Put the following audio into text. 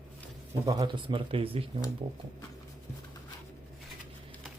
І багато смертей з їхнього боку.